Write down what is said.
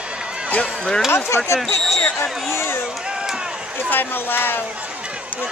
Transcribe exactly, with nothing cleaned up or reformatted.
Yep, there it is, right there. I'll take a picture of you if I'm allowed.